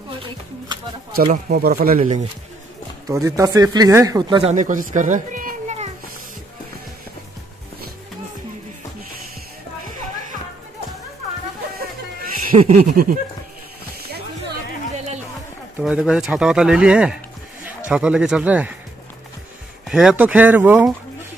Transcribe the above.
चलो वो बर्फ वाला ले लेंगे। तो जितना सेफली है उतना जाने की कोशिश कर रहे हैं। तो भाई देखो छाता वाता ले लिए हैं, छाता लेके चल रहे हैं। है तो खैर वो।